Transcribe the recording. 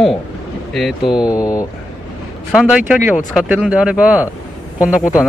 も、三大キャリアを使ってるんであれば、こんなことは